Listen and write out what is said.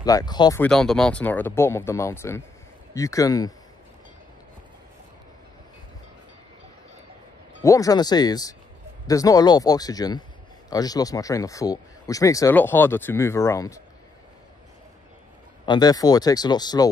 Like halfway down the mountain or at the bottom of the mountain, you can... What I'm trying to say is there's not a lot of oxygen. I just lost my train of thought, which makes it a lot harder to move around. And therefore it takes a lot slower.